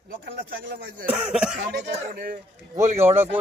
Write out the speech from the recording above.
लोकांना चांगलं माहिती आहे कामाचा कोण आहे, बोल घेवडा कोण.